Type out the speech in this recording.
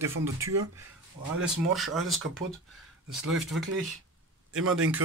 Von der Tür, alles morsch, alles kaputt. Es läuft wirklich immer den